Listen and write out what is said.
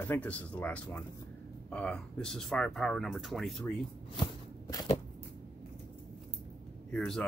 I think this is the last one. This is Firepower number 23. Here's